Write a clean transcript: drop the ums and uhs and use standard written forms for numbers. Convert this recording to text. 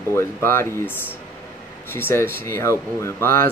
Boys' bodies. She said she need help moving my